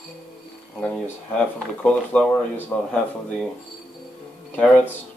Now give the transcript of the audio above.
I'm going to use half of the cauliflower. I use about half of the carrots.